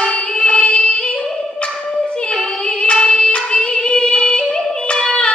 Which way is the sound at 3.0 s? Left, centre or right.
Left.